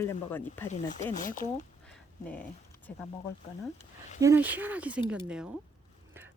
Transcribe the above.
원래 먹은 이파리는 떼내고, 네, 제가 먹을 거는 얘는 희한하게 생겼네요.